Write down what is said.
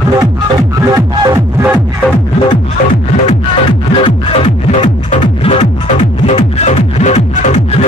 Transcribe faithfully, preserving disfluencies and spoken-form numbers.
(no speech)